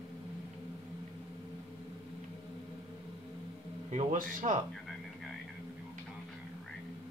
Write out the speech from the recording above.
Yo, what's up?